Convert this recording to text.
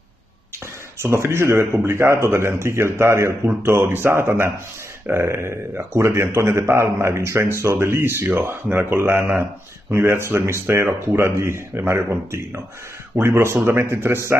Sono felice di aver pubblicato Dagli antichi altari al culto di Satana, a cura di Antonio De Palma e Vincenzo Delisio, nella collana Universo del Mistero a cura di Mario Contino. Un libro assolutamente interessante.